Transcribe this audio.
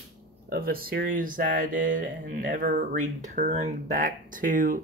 of a series that I did and never returned back to.